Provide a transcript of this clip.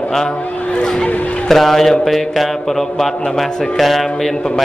អស់ក្រោយអំពីការប្រារព្ធបទនមស្ការមានប្រ